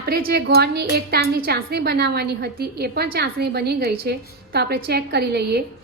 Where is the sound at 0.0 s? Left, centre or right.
Right.